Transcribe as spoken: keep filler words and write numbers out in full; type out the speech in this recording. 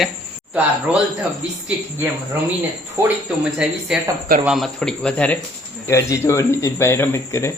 તો આ role the biscuit game રમીને થોડીક તો મજા આવી, સેટઅપ કરવામાં થોડીક વધારે. હજી જો નીતિનભાઈ રમત કરે.